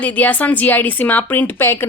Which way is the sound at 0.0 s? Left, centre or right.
Centre.